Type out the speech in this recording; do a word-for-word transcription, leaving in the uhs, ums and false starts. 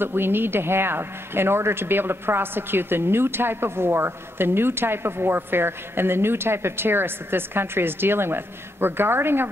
That we need to have in order to be able to prosecute the new type of war, the new type of warfare, and the new type of terrorists that this country is dealing with. Regarding